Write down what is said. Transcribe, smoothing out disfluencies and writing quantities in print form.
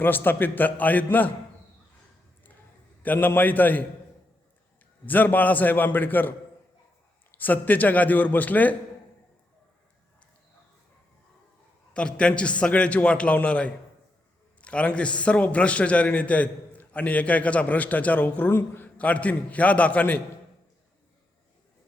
प्रस्थापित आहेत ना, त्यांना माहीत आहे, जर बाळासाहेब आंबेडकर सत्तेच्या गादीवर बसले तर त्यांची सगळ्याची वाट लावणार आहे, कारण ते सर्व भ्रष्टाचारी नेते आहेत आणि एका एकाचा भ्रष्टाचार उकरून काढतील ह्या धाकाने.